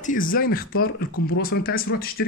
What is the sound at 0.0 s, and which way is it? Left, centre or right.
A man's voice, left.